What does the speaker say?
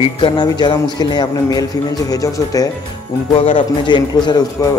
Breed करना भी ज़्यादा मुश्किल नहीं है। अपने मेल फीमेल जो हेजहॉग्स होते हैं उनको अगर अपने जो एनक्लोजर है उसको